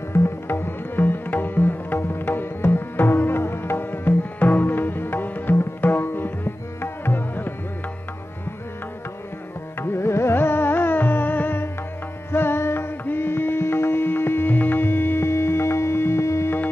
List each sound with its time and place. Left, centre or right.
0.1 s music: left
9.8 s music: left